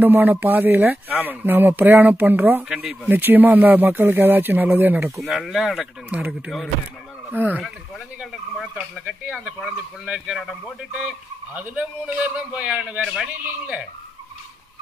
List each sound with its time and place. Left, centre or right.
0.0 s speech: right
5.1 s speech: centre
6.1 s a man's voice: right
7.3 s a man's voice: right
9.3 s speech: centre
11.5 s a man's voice: right